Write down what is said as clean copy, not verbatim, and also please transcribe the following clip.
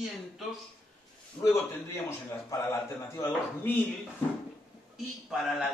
Luego tendríamos para la alternativa 2, 1000, y para la